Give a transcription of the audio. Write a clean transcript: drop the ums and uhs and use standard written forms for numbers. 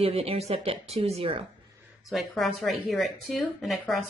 You have an intercept at 2, 0. So I cross right here at 2, and I cross